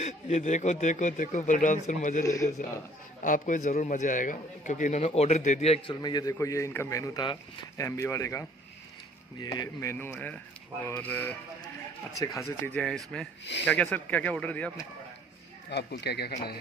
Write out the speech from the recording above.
ये देखो देखो देखो, बलराम सर मज़े ले रहे हैं सर। आपको ये ज़रूर मज़े आएगा क्योंकि इन्होंने ऑर्डर दे दिया एक्चुअल में। ये देखो, ये इनका मेनू था MB वाले का, ये मेनू है और अच्छे खासे चीज़ें हैं इसमें। क्या क्या सर, क्या क्या ऑर्डर दिया आपने? आपको क्या क्या खाना है?